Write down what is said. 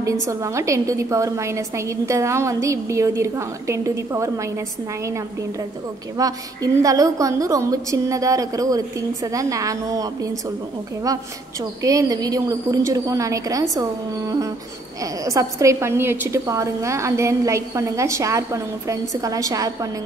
அப்படின்னு சொல்லுவாங்க. 10 to the power -9 இந்த தான் வந்து இப்படி எழுதியிருக்காங்க, 10 to the power -9 அப்படின்றது. ஓகேவா? இந்த அளவுக்கு வந்து ரொம்ப சின்னதாக இருக்கிற ஒரு திங்ஸை தான் நானோ அப்படின்னு சொல்லுவோம். ஓகேவா? ஸோ ஓகே, இந்த வீடியோ உங்களுக்கு புரிஞ்சிருக்கும்னு நினைக்கிறேன். ஸோ சப்ஸ்கிரைப் பண்ணி வச்சுட்டு பாருங்கள். And then like பண்ணுங்கள், ஷேர் பண்ணுங்கள், ஃப்ரெண்ட்ஸுக்கெல்லாம் ஷேர் பண்ணுங்கள்.